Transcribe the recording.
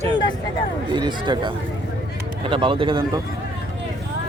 30 টাকা। এটা ভালো দেখে দেন তো।